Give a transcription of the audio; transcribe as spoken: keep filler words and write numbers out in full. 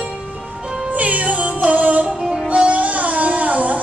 Yêu vô.